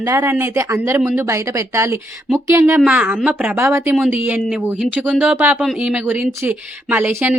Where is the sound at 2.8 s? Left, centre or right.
Right.